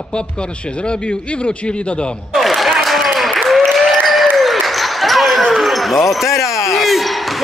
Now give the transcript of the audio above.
Popcorn się zrobił i wrócili do domu. No teraz!